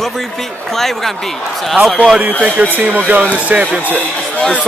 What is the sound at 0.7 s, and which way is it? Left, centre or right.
Speech, centre.